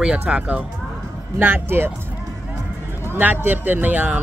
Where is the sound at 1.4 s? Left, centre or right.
Right.